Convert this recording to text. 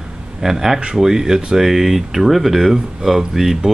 And actually it's a derivative of the